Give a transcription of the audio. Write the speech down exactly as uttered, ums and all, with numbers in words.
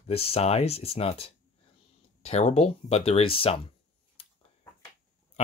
This size, it's not terrible, but there is some.